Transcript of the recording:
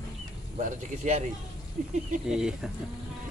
Mbak rezeki siari. Iya.